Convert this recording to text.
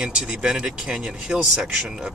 Into the Benedict Canyon Hill section of